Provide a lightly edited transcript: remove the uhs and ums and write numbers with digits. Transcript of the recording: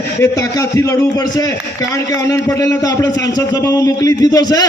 એ તાકાતથી લડવું પડશે, કારણ કે અનંત પટેલને તો આપણે સાંસદ સભામાં મોકલી દીધો છે.